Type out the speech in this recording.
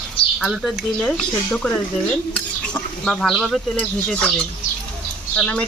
আলুটা দিলে সেদ্ধ করে দেবেন বা ভালোভাবে তেলে ভেজে দেবেন, কারণ আমি।